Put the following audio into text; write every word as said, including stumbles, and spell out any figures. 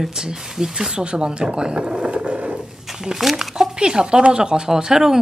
미트 소스 만들 거예요. 그리고 커피 다 떨어져 가서 새로운